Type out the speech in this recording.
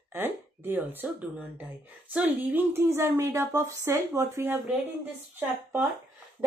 And they also do not die. So living things are made up of cell, what we have read in this chapter.